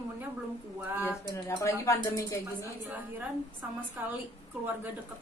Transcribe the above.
Imunnya belum kuat. Iya sebenarnya, apalagi pandemi kayak gini. Pas habis lahiran sama sekali keluarga deket.